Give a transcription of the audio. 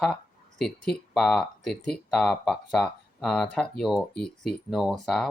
Siddhitāpasa-ādayo isino.